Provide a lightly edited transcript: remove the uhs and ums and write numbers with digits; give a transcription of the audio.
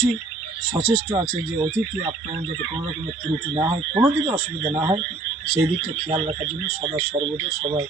সচেষ্ট আছে যে অতিথি আপ্যায়ন যাতে কোনো রকমের ত্রুটি না হয়, কোনো দিকে অসুবিধা না হয়, সেই দিকটা খেয়াল রাখার জন্য সদা সর্বদা সবাই।